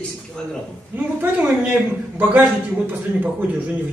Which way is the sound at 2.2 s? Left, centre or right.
Right.